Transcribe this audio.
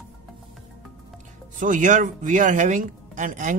So here we are having an